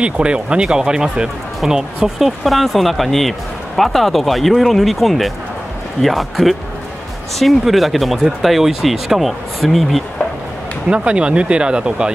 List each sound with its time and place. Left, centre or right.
0.0 s speech: right; by 10.0 s centre
10.9 s speech: right